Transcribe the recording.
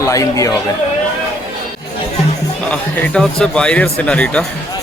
Line দিয়ে হবে। এটা হচ্ছে বাইরের সিনারিটা।